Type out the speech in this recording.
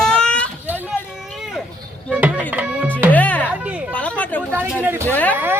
என்னடி? என்னடி இது மூச்சு? பலப்பாட்ட மூச்சு மாதிரி இருக்குது.